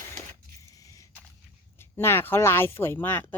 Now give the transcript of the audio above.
หน้าเขาลายสวยมาก